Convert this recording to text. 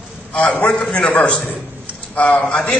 All right, Winthrop University. I did.